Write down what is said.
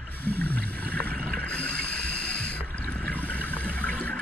(no speech)